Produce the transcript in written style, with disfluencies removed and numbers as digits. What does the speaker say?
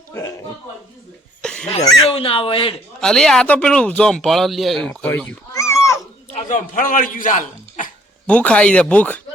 એવું ના હોય હેડ. અરે, આ તો પેલું જોમ પળ લે એવું કર્યું. આ તો ફળ વળી ગયું ચાલ. ભૂખ આવી છે, ભૂખ.